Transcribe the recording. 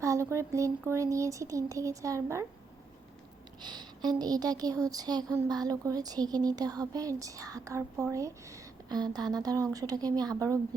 ভালো করে ব্লেন্ড করে নিয়েছি 3 থেকে 4 বার। অ্যান্ড এটাকে হচ্ছে এখন ভালো করে ছেঁকে নিতে হবে। অ্যান্ড ছাঁকার পরে দানাদার অংশটাকে আমি আবারও।